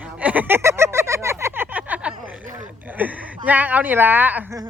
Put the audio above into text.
ย่างเอานี่ละ